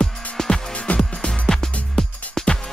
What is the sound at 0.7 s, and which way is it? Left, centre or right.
Music, left.